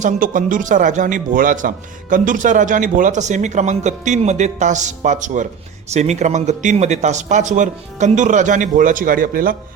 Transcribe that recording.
सांगतो कंदूरचा राजा आणि भोळाचा. कंदूरचा राजा आणि भोळाचा सेमी क्रमांक 3 मध्ये तास 5वर, सेमी क्रमांक 3 मध्ये तास 5वर कंदूर राजा आणि भोळाची गाडी आपल्याला.